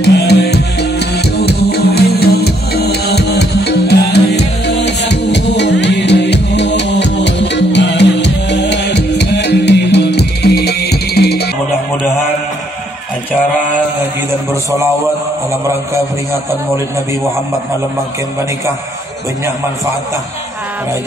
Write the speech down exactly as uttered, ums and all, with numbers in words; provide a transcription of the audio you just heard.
Mudah-mudahan acara ngaji dan bersolawat dalam rangka peringatan Maulid Nabi Muhammad malam mangkèn panèka bânnya' manfaatnya.